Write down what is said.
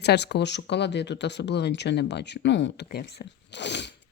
Швейцарського шоколаду я тут особливо нічого не бачу. Ну, таке все.